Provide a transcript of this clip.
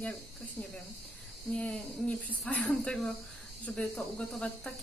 Jakoś nie wiem, nie przyswajam tego, żeby to ugotować.